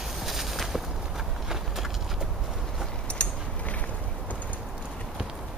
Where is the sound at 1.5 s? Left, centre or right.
Centre.